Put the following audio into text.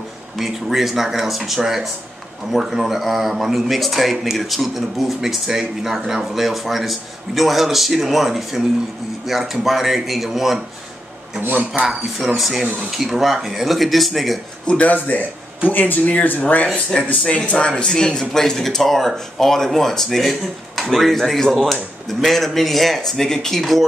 Me and Korea's knocking out some tracks. I'm working on my new mixtape, nigga, The Truth in the Booth mixtape. We knocking out Vallejo Finest. We doing hella shit in one, you feel me? We gotta combine everything in one pot, you feel what I'm saying, and keep it rocking. And look at this nigga, who does that? Who engineers and raps at the same time and sings and plays the guitar all at once, nigga? Korea's nigga's the man of many hats, nigga. Keyboard.